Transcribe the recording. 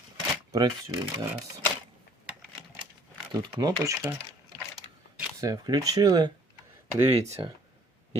Працює зараз. Тут кнопочка. Все, включили. Дивіться.